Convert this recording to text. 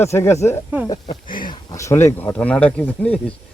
গেছে গেছে। আসলে ঘটনাটা কি জানিস?